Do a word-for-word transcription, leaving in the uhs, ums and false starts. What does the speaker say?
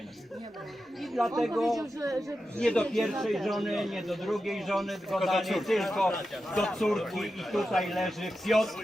I dlatego nie do pierwszej żony, nie do drugiej żony go dali, tylko do córki i tutaj leży Piotr.